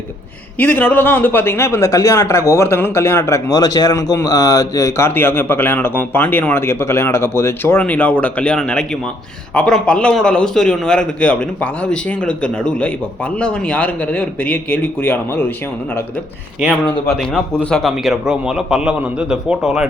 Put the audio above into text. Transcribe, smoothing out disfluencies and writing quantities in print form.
இதுக்கு நடுவில் தான் வந்து பார்த்தீங்கன்னா இப்போ இந்த கல்யாண ட்ராக், ஒவ்வொருத்தங்களும் கல்யாண ட்ராக். முதல்ல சேரனுக்கும் கார்த்திகாவுக்கும் எப்போ கல்யாணம் நடக்கும், பாண்டியன் வானத்துக்கு எப்போ கல்யாணம் நடக்க போகுது, சோழன் நிலாவோட கல்யாணம் நிலைக்குமா, அப்புறம் பல்லவனோட லவ் ஸ்டோரி ஒன்று வேறு இருக்குது அப்படின்னு பல விஷயங்களுக்கு நடுவில் இப்போ பல்லவன் யாருங்கிறதே ஒரு பெரிய கேள்விக்குறியான மாதிரி ஒரு விஷயம் வந்து நடக்குது. ஏன் அப்படின்னு வந்து பார்த்தீங்கன்னா புதுசாக காமிக்கிற ப்ரோமோவில் பல்லவன் வந்து இந்த ஃபோட்டோலாம்.